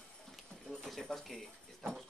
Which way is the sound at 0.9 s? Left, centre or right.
Centre.